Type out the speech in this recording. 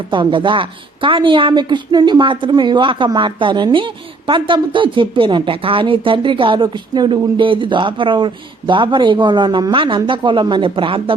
కదా, కానీ ఆమె కృష్ణుడిని మాత్రమే వివాహం ఆడతానని పంతముతో చెప్పానంట. కానీ తండ్రి గారు కృష్ణుడు ఉండేది ద్వాపరయుగంలోనమ్మా, నందకులం అనే ప్రాంతం.